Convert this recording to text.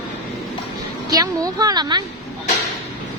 เกี๊ยงหมูพอละมั้ง